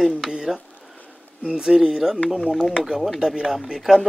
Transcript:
Ntembera nzerera ndi umuntu w'umugabo, ndabirambiye kandi.